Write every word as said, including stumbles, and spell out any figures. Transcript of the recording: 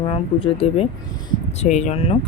পুজো দেবে সেই জন্য।